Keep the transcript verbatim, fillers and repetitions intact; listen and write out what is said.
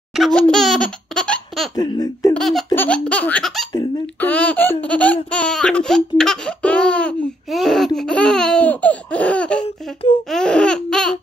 돌린다. 딸랑딸랑딸랑 딸랑딸랑딸랑 바둑이 방울 잘 돌린다.